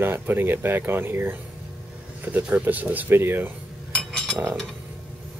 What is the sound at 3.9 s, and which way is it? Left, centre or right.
Cutlery, centre.